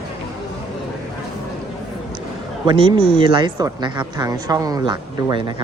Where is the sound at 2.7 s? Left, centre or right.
Centre.